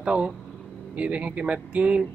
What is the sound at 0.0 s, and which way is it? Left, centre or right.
Speech, centre.